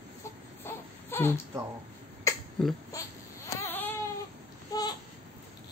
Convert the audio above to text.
To.